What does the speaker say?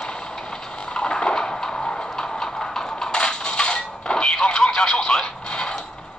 敌方装甲受损。